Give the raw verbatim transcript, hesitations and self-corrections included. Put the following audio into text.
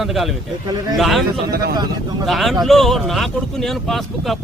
సంతకాలు పెట్టాను. దాంట్లో దాంట్లో నా కొడుకు నేను పాస్బుక్.